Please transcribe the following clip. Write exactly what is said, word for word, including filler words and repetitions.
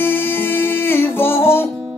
Vivons.